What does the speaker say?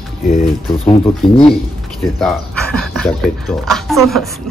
その時に着てたジャケット。あ、そうなんですね。